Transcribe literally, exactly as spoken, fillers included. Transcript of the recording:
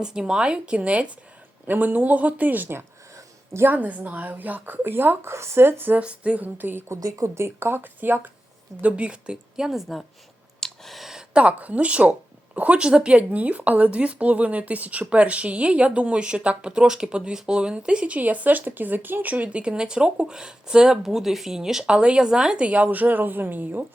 Знімаю кінець минулого тижня. Я не знаю, як, як все це встигнути і куди, куди, як, як добігти. Я не знаю. Так, ну що, хоч за п'ять днів, але дві з половиною тисячі перші є. Я думаю, що так потрошки по дві з половиною тисячі я все ж таки закінчу, і кінець року це буде фініш. Але я, знаєте, я вже розумію.